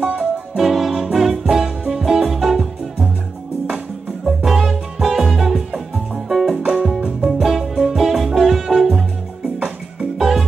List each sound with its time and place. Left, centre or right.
0.1 s music: centre
4.4 s music: centre
10.1 s music: centre